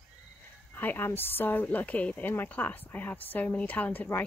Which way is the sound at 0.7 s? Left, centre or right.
Left.